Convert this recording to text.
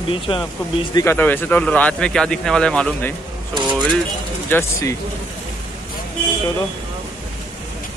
बीच में आपको बीच दिखाता हूँ। वैसे तो रात में क्या दिखने वाला है मालूम नहीं, सो will just see. चलो।